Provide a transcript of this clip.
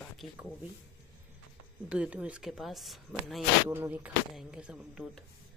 बाकी को भी दे दूँ इसके पास, वरना ये दोनों ही खा जाएंगे सब दूध।